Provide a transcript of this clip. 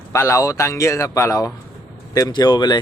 ปลาเหลาตังเยอะครับปลาเหลา เติมเชลไปเลย